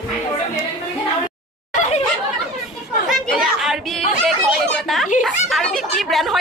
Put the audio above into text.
এয়া RB cake হয়, এইটো এটা আৰবি কি ব্ৰেণ্ড হয়?